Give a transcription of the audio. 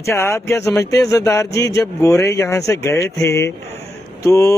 अच्छा, आप क्या समझते हैं सरदार जी, जब गोरे यहाँ से गए थे तो